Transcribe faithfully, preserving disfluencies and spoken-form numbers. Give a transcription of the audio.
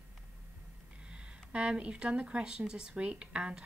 Um, you've done the questions this week and